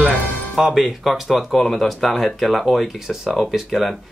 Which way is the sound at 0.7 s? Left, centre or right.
Centre.